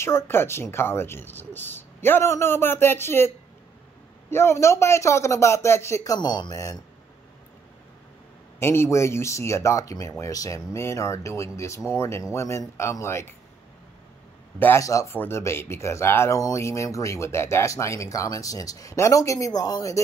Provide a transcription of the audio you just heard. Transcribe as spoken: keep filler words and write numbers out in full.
Shortcuts in colleges. Y'all don't know about that shit? Yo, nobody talking about that shit. Come on, man. Anywhere you see a document where it said men are doing this more than women, I'm like, that's up for debate because I don't even agree with that. That's not even common sense. Now, don't get me wrong.